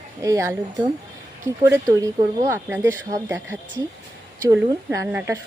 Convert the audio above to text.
এই আলুর দম কী করে তৈরি করব আপনাদের সব দেখাচ্ছি। চলুন রান্নাটা।